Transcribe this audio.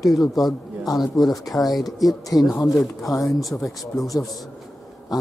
Doodlebug, and it would have carried 1,800 pounds of explosives.